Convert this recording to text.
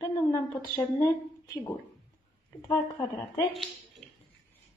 Będą nam potrzebne figury. Dwa kwadraty.